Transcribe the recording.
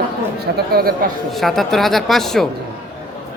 77,500। 77,500।